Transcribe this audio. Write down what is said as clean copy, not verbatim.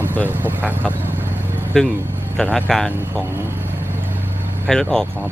ำเภอพบพระครับ ซึ่งสถานการณ์ของ ไข้เลือดออกของ